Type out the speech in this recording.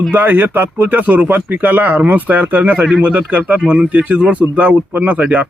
सुद्धा हे तात्पुरत्या स्वरूपात पिकाला हार्मोन्स तयार करण्यासाठी मदत करतात, म्हणून त्याची जोड सुद्धा उत्पन्नासाठी.